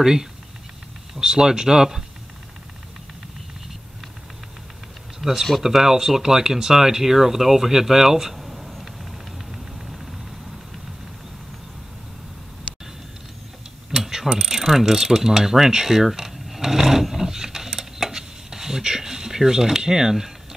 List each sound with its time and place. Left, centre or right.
0.0 s speech: centre
5.2 s speech: centre
9.5 s a sound: centre
13.9 s mechanisms: centre